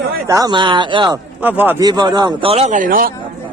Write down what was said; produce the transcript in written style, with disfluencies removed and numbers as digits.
ตามมา เอ้า มาพ้อพี่พ้อน้อง ต่อรองกันนี่เนาะ